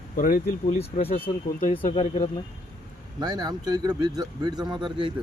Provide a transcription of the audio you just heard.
परळीतील police प्रशासन कोणतंही सहकार्य करत नाही? नाही नाही, आमच्या इकडे बीट जमादार जे आहेत.